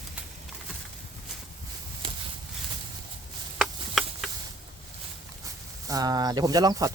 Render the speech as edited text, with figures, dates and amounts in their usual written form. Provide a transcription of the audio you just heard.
เดี๋ยวผมจะลองถอด